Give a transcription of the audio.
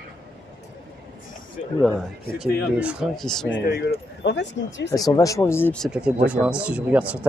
Oula, les plaquettes de frein qui sont. En fait, ce qui me tue, elles sont vachement visibles ces plaquettes de frein. Si tu regardes sur ta